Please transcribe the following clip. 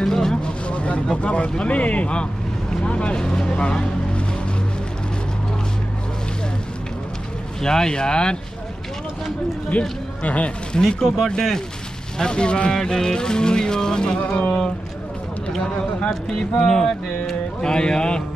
क्या यार, Nico birthday, happy birthday to you Nico, happy birthday. हाँ यार।